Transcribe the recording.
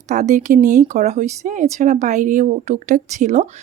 তাদেরকে নিয়েই করা হয়েছে। এছাড়া বাইরেও টুকটাক ছিল।